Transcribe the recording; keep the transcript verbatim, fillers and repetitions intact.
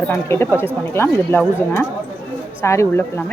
இருக்கான்னு கேட்டு பர்ச்சேஸ் பண்ணிக்கலாம். இது ப்ளவுஸுங்க. சாரீ உள்ள ஃபுல்லாமே.